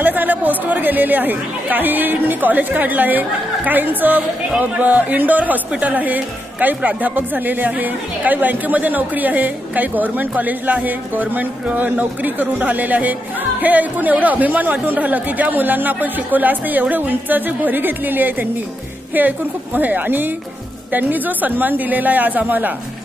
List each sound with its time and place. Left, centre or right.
0.0 s speech: right